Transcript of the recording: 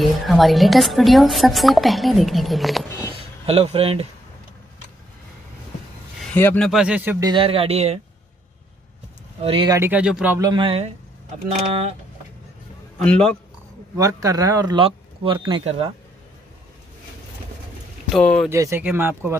हमारी latest video सबसे पहले देखने के लिए। हेलो फ्रेंड, ये अपने पास ये स्विफ्ट डिज़ायर गाड़ी है और ये गाड़ी का जो प्रॉब्लम है, अपना अनलॉक वर्क कर रहा है और लॉक वर्क नहीं कर रहा। तो जैसे कि मैं आपको